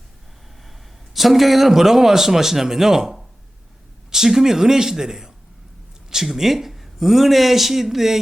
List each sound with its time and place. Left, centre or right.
1.1 s speech: centre
4.1 s speech: centre